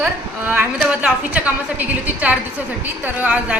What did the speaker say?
अहमदाबादला ऑफिसच्या कामासाठी गेली होती 4 दिवसासाठी, तर आज.